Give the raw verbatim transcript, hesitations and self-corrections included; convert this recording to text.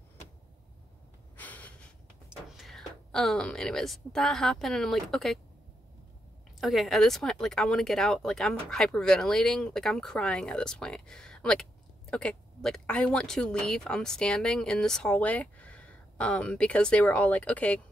Um, anyways, that happened, and I'm like, okay. Okay, at this point, like, I want to get out. Like, I'm hyperventilating. Like, I'm crying at this point. I'm like, okay, like, I want to leave. I'm standing in this hallway, um, because they were all like, okay,